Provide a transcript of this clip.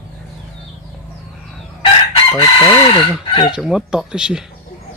Tới tới rồi thì chúng mất tọ tí xí.